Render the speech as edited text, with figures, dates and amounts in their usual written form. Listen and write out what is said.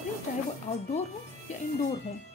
चाहे वो आउटडोर हो या इंडोर हो।